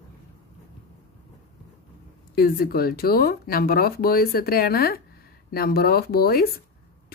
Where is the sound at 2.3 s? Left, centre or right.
Left.